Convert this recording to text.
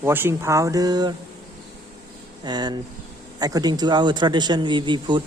Washing powder, and according to our tradition, we put.